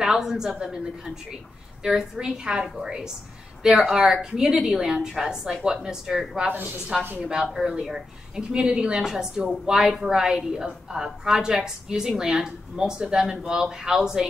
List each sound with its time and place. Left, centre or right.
0.0 s a woman's voice: centre